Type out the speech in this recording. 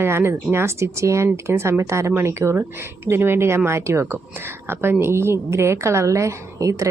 ഞാൻ സ്റ്റിച്ച് ചെയ്യാനിരിക്കുന്ന സമയത്ത് അരമണിക്കൂർ ഇതിനു വേണ്ടി ഞാൻ മാറ്റി വെക്കും. അപ്പം ഈ ഗ്രേ കളറിലെ ഈ.